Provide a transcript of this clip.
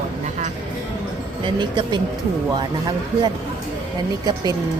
นะคะ และนี่ก็เป็นถั่วนะคะเพื่อนๆและนี่ก็เป็น